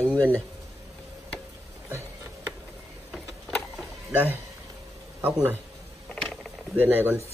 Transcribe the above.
Nguyên này. Đây, hốc này. Viên này còn.